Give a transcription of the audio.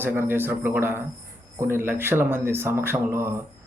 స్వీకారం చేసినప్పుడు కూడా కొన్ని లక్షల మంది సమక్షంలో.